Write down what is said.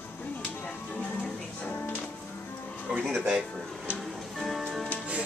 What do you mean you can't? You can these. Oh, we need a bag for it.